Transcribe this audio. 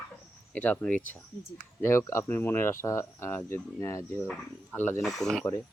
এটা আপনার ইচ্ছা। জি। যাই হোক, আপনার মনের আশা যে আল্লাহ যেন পূরণ করে।